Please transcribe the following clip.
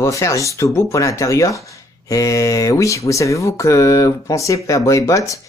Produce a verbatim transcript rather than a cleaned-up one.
On va faire juste au bout pour l'intérieur. Et oui, vous savez-vous que vous pensez faire Brainbot?